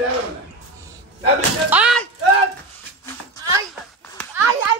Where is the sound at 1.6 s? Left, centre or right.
Centre.